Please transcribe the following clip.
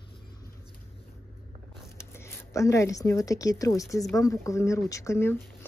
Понравились мне вот такие трости с бамбуковыми ручками.